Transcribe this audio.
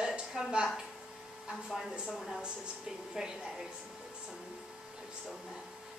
To come back and find that someone else has been very hilarious and put some post on there.